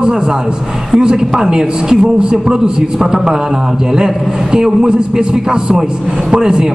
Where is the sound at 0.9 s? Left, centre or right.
Right.